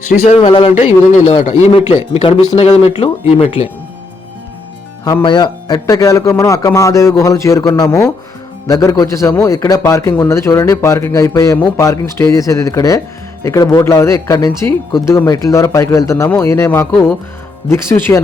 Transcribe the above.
శ్రీశైలం వెళ్ళాలంటే ఈ విధంగా వెళ్ళేవాట. ఈ మెట్లే మీకు కనిపిస్తున్నాయి కదా మెట్లు, ఈ మెట్లే. అమ్మయ్య, ఎట్టకేలకు మనం అక్కమహాదేవి గుహలకు చేరుకున్నాము. దగ్గరకు వచ్చేసాము. ఇక్కడే పార్కింగ్ ఉన్నది చూడండి. పార్కింగ్ అయిపోయాము. పార్కింగ్ స్టే చేసేది ఇక్కడే. ఇక్కడ బోట్ లాగా ఇక్కడ నుంచి కొద్దిగా మెట్ల ద్వారా పైకి వెళ్తున్నాము. ఈయనే మాకు దిక్సూచి.